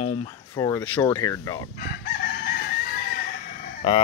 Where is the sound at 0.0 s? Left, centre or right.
Centre.